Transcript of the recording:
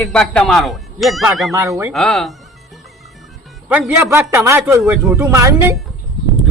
એક ભાગ તમારો હોય. એક ભાગ અમારો હોય. હા. પણ બે ભાગ તમારે તો હોય, જોટું મારું નહીં.